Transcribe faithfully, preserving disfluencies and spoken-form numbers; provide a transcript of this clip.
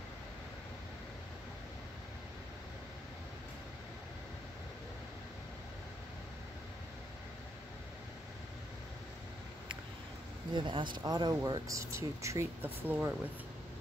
We have asked AutoWorks to treat the floor with